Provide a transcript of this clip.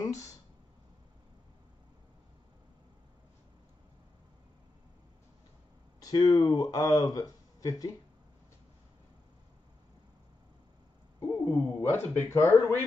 2 of 50. Ooh, that's a big card. We